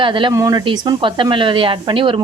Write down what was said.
அதில் 3 டீஸ்பூன் கொத்தமல்லி விதையை ஆட் பண்ணி ஒரு